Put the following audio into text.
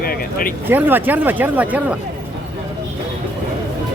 ചേർന്ന് വാ, ചേർന്ന് വാ, ചേർന്ന് വാ, ചേർന്ന് വാ.